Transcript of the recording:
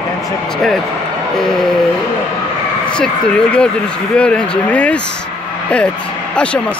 Evet. Sıktırıyor. Gördüğünüz gibi öğrencimiz. Evet. Aşaması.